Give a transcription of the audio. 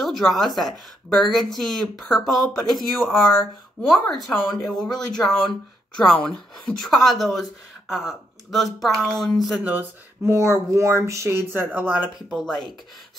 Draws that burgundy purple, but if you are warmer toned, it will really draw those browns and those more warm shades that a lot of people like.